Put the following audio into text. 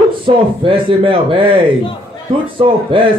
Tout sa w fè se mèvèy. Tout sa w fè.